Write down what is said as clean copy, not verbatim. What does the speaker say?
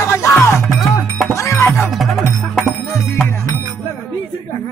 நீ சிரிக்கலாங்க.